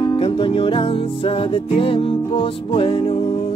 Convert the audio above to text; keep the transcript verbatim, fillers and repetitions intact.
Canto añoranza de tiempos buenos.